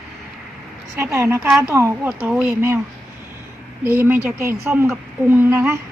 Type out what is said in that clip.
เสร็จแล้วนะคะ ต้องเอาหัวโตยายแมว เดี๋ยวยายแมวจะแกงส้มกับกุ้งนะคะ